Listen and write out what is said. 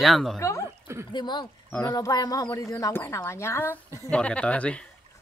¿Cómo? Simón, no nos vayamos a morir de una buena bañada. Porque todo es así.